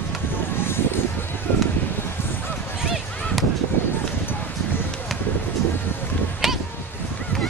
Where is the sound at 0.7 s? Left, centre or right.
Left.